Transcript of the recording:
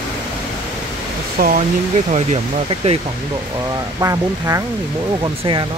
So những cái thời điểm cách đây khoảng độ 3-4 tháng thì mỗi một con xe nó.